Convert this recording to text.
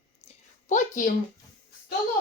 Потім столова.